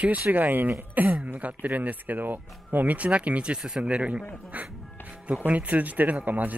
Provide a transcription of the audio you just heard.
旧市街に向かってるんですけど、もう道なき道進んでる今。どこに通じてるのかマジ。